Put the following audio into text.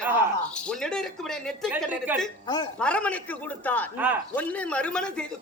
உன்னிடம் இருக்கக்கூடிய நெற்றிக்கண் எடுத்து பரமனுக்கு கொடுத்தார். உன்னை மறுமணம் செய்து.